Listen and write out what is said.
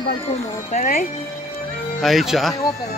Balconul operei. Aici. Opera.